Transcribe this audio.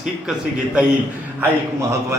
सीख कशी घेता येईल हा एक महत्त्वाचा.